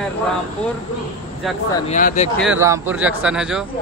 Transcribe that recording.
Rampur junction, यहाँ देखिए Rampur junction है जो।